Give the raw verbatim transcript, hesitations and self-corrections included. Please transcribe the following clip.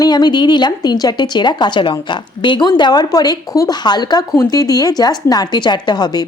আমি দিয়ে দিলাম তিন চারটে চেরা কাঁচা লঙ্কা। বেগুন দেওয়ার পরে খুব হালকা খুন্তি দিয়ে জাস্ট নাড়তে চাড়তে হবে।